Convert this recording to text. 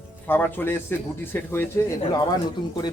Flower চলে এসছে, গুটি সেট হয়েছে, এগুলো আবার নতুন করে।